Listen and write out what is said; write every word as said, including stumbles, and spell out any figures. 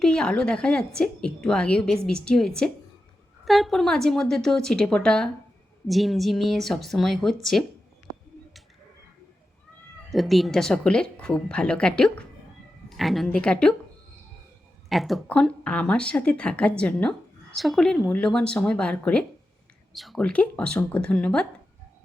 এই আলো দেখা যাচ্ছে, একটু আগেও বেশ বৃষ্টি হয়েছে, তারপর মাঝে মধ্যে তো ছিটে ফোটা ঝিমঝিমিয়ে সবসময় হচ্ছে। তো দিনটা সকলের খুব ভালো কাটুক, আনন্দে কাটুক। এতক্ষণ আমার সাথে থাকার জন্য সকলের মূল্যবান সময় বার করে সকলকে অসংখ্য ধন্যবাদ।